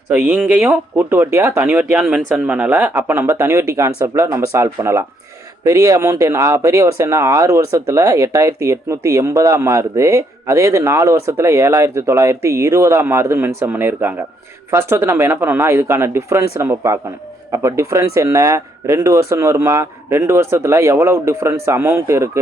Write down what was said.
So இங்கேயும் கூட்டு வட்டியா தனி வட்டியான்னு மென்ஷன் பண்ணலை. அப்போ நம்ம தனி வட்டி கான்செப்டில் நம்ம சால்வ் பண்ணலாம். பெரிய அமௌண்ட் என்ன? பெரிய வருஷம் என்ன? 6 வருஷத்தில் 8880ஆக மாறுது. அதே இது 4 வருஷத்தில் 7920ஆக மாறுதுன்னு மென்ஷன் பண்ணியிருக்காங்க. ஃபர்ஸ்ட் வந்து நம்ம என்ன பண்ணணும்னா இதுக்கான டிஃப்ரென்ஸ் நம்ம பார்க்கணும். அப்போ டிஃப்ரென்ஸ் என்ன? 2 வருஷம்னு வருமா? 2 வருஷத்தில் எவ்வளவு டிஃப்ரென்ஸ் அமௌண்ட் இருக்குது?